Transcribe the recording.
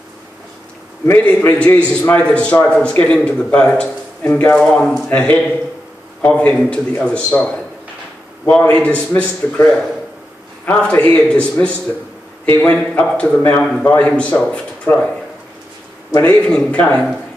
Immediately Jesus made the disciples get into the boat and go on ahead of him to the other side, while he dismissed the crowd. After he had dismissed them, he went up to the mountain by himself to pray. When evening came,